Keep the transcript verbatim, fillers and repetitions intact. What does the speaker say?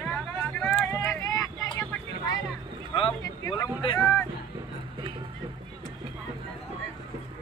हा, बोला मुंडे.